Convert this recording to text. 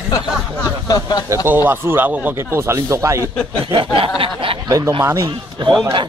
Recojo basura, hago cualquier cosa, limpio calle. Vendo maní.